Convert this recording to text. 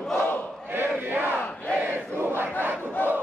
Herria ez du barkatuko!